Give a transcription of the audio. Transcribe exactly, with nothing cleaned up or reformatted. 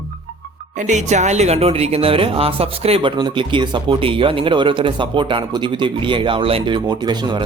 എന്റെ ഈ ചാനൽ കണ്ടുകൊണ്ടിരിക്കുന്നവർ ആ സബ്സ്ക്രൈബ് ബട്ടൺ ഒന്ന് ക്ലിക്ക് ചെയ്ത് സപ്പോർട്ട് ചെയ്യുക. നിങ്ങളുടെ ഓരോരുത്തരുടെയും സപ്പോർട്ടാണ് പുതിയ പുതിയ വീഡിയോ ഇടാനുള്ള എന്റെ ഒരു മോട്ടിവേഷൻ എന്ന് പറയുന്നത്.